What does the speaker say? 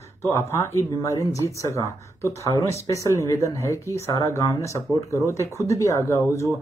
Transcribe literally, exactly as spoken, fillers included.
तो आपा ई बीमारी ने जीत सका। तो थारो स्पेशल निवेदन है कि सारा गांव ने सपोर्ट करो, ते खुद भी आगे आओ जो।